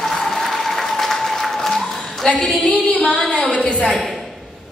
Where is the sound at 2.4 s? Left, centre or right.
Left.